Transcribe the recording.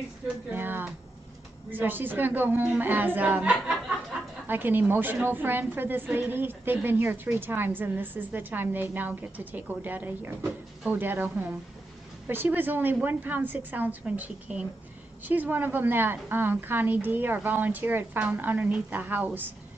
Yeah. So she's going to go home as like an emotional friend for this lady. They've been here 3 times, and this is the time they now get to take Odetta home. But she was only 1 pound 6 ounce when she came. She's one of them that Connie D, our volunteer, had found underneath the house.